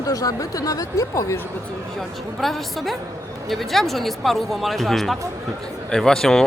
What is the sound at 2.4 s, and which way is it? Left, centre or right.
Speech, centre.